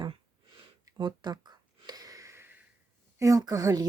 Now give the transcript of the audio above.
От так. І алкоголізм.